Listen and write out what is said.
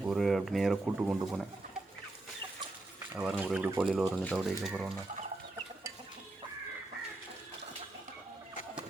ஒரு அப்படி நேராக கூட்டு கொண்டு போனேன். பாருங்க ப்ரோ, எப்படி கோழியில் ஒரு தவிட வைக்க போகிறோன்னு.